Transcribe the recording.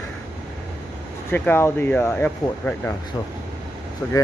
Check out the airport right now. So again.